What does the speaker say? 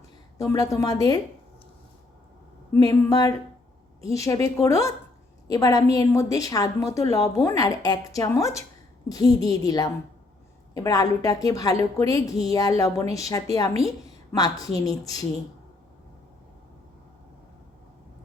তোমরা তোমাদের মেম্বার হিসেবে করো। এবার আমি এর মধ্যে স্বাদ মতো লবণ আর 1 চামচ ঘি দিয়ে দিলাম। এবার আলুটাকে ভালো করে ঘি আর লবণের সাথে আমি মাখিয়ে নিচ্ছি।